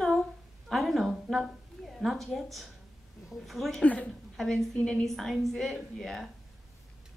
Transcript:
No, I don't know. Not yet. Hopefully. I don't know. Haven't seen any signs yet. Yeah.